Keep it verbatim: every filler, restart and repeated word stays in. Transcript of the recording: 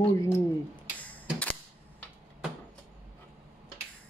Možný.